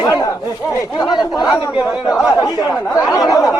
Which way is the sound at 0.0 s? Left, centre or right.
Left.